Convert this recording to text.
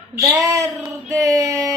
Verde.